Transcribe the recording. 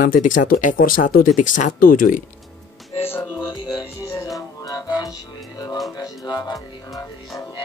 6.1 ekor 1.1 cuy. Tes 1 2 3, di sini saya sedang menggunakan security terbaru versi 8.6.1.